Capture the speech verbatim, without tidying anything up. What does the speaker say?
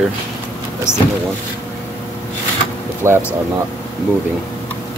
That's the new one. The flaps are not moving.